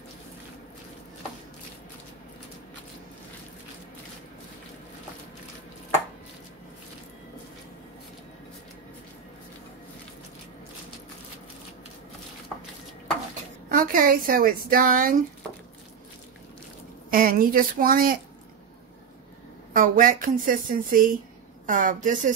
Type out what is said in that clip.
Okay, so it's done. And you just want it a wet consistency. This is